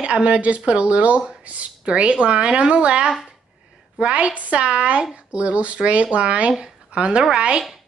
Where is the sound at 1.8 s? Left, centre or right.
Right.